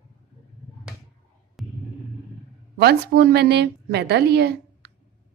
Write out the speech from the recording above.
1 spoon मैंने मैदा लिया है।